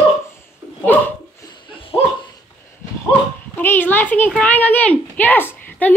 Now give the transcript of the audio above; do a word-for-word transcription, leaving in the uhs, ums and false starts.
Okay, he's laughing and crying again. Yes, the